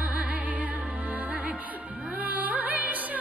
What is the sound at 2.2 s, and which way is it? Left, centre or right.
Music, right.